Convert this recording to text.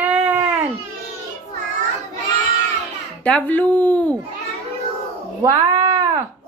W. Y.